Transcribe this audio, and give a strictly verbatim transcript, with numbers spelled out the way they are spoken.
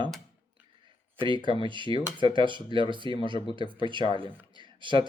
Трійка мечів — це те, що для Росії може бути в печалі. Ще.